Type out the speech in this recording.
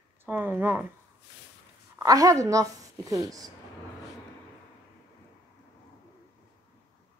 On and on. I had enough because.